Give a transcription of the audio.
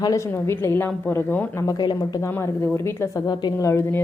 மகாலட்சுமி நம்ம வீட்டில் இல்லாமல் போகிறதும் நம்ம கையில் மட்டும்தாம்மா இருக்குது. ஒரு வீட்டில் சதா பெண்கள் அழுதுனே.